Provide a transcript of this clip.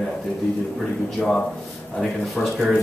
They did a pretty good job. I think in the first period,